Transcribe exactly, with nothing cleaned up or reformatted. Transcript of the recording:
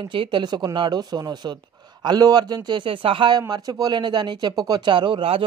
తెలుసుకున్నాడు సోనూ సూద్. అల్లు అర్జున్ చేసే సహాయం మర్చిపోలేనిదని చెప్పుకొచ్చారు రాజు.